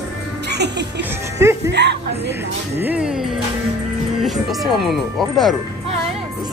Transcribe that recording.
Osiwa munhu wakudaro.